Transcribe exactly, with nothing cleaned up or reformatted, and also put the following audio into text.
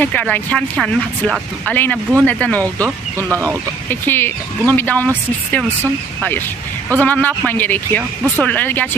Tekrardan kendi kendime hatırlattım. Aleyna, bu neden oldu? Bundan oldu. Peki bunun bir daha olmasını istiyor musun? Hayır. O zaman ne yapman gerekiyor? Bu sorulara gerçekten